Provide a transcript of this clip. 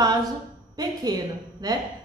Vaso pequeno, né?